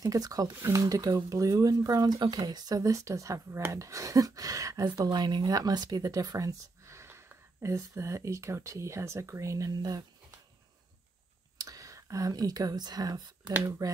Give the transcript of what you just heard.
Think it's called indigo blue and bronze. Okay, so this does have red as the lining. That must be the difference, is the EcoTee has a green and the Ecos have the red.